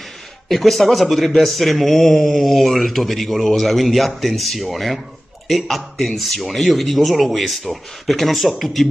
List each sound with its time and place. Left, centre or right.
0.5 s a man's voice: centre